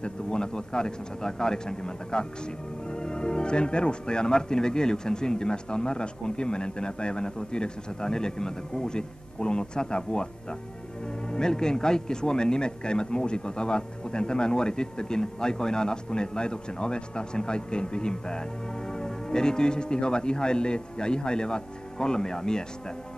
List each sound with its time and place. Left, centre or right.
0.0 s speech: left
11.3 s speech: centre